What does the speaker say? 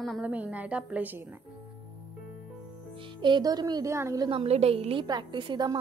നമ്മൾ മെയിനായിട്ട് അപ്ലൈ ചെയ്യുന്നത്. ഏതൊരു മീഡിയം ആണെങ്കിലും നമ്മൾ ഡെയിലി പ്രാക്ടീസ് ചെയ്താൽ.